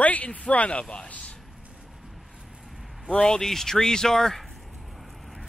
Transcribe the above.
Right in front of us, where all these trees are.